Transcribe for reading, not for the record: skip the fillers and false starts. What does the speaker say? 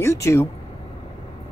YouTube.